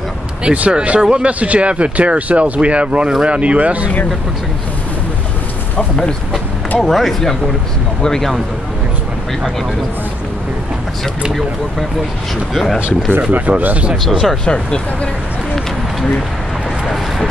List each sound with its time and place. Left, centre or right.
0.4 s speech: right
6.8 s speech: centre
13.3 s speech: right
14.0 s speech: centre
14.4 s speech: centre
16.8 s a sound: centre